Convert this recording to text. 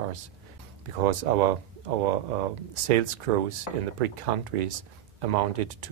Because our sales growth in the BRIC countries amounted to.